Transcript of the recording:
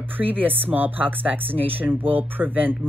Previous smallpox vaccination will prevent